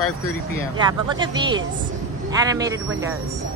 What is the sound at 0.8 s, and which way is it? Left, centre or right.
Speech, centre.